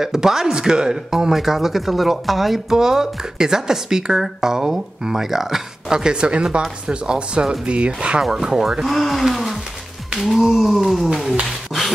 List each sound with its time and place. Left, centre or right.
0.0 s speech: centre
8.2 s speech: centre